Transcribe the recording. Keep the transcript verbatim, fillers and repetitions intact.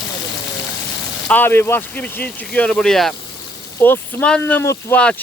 Abi başka bir şey çıkıyor buraya. Osmanlı mutfağı.